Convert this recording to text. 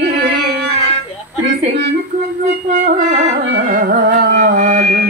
త్రిశంకును.